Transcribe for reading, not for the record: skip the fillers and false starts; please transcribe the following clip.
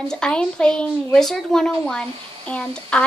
And I am playing Wizard101, and I